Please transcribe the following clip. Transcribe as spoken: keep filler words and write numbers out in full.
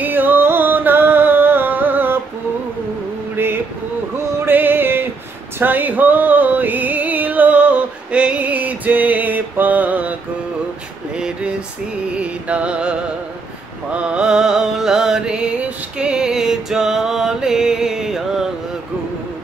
না। পুড়ে পুড়ে ছাই হইল এই যে পাগলের সিনা, মাওলার ইশকে জ্বলে আগুন।